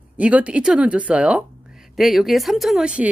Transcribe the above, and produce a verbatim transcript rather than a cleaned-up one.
이것도 이천 원 줬어요. 네, 요게 삼천 원씩.